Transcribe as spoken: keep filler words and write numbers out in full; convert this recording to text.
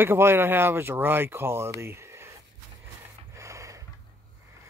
The complaint I have is the ride quality.